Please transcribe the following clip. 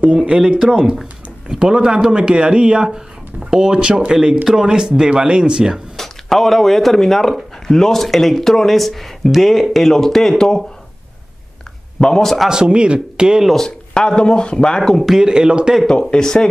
Un electrón. Por lo tanto, me quedaría 8 electrones de valencia. Ahora voy a determinar los electrones del octeto. Vamos a asumir que los átomos van a cumplir el octeto,